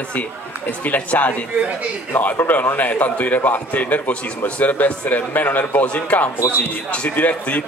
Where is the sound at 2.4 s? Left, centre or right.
Left.